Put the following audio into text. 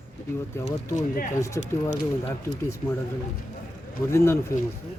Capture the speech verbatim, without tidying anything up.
ಇವತ್ತು ಯಾವತ್ತೂ ಒಂದು ಕನ್ಸ್ಟ್ರಕ್ಟಿವ್ ಆದ ಒಂದು ಆ್ಯಕ್ಟಿವಿಟೀಸ್ ಮಾಡೋದ್ರಲ್ಲಿ ಮೊದಲಿಂದನೂ ಫೇಮಸ್ಸು.